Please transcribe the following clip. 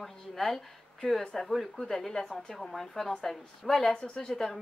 Originale que ça vaut le coup d'aller la sentir au moins une fois dans sa vie. Voilà, sur ce j'ai terminé.